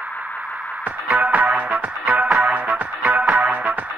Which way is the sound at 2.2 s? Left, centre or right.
Centre.